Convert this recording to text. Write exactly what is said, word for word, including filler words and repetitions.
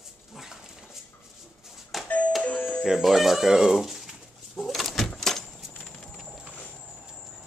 Good boy, Marco.